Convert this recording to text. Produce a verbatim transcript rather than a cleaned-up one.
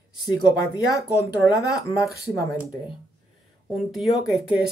Psicopatía controlada máximamente. Un tío que es que es.